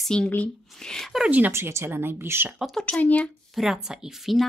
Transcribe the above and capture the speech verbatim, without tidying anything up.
Singli, rodzina, przyjaciele, najbliższe otoczenie, praca i finanse.